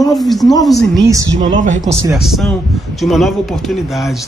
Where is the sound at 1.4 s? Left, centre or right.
Right.